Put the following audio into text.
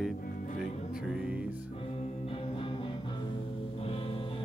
Big trees.